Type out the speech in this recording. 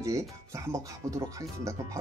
그래서 한번 가보도록 하겠습니다. 그럼 바로.